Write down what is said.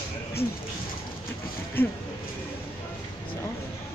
So.